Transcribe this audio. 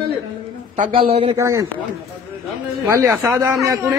ටක් ගාලා හොයගෙන කරන් යන්න. මල්ලි අසාධාරණයක් වුණේ.